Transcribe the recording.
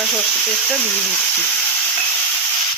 সর্ষে পেস্টটা দিয়ে দিচ্ছি।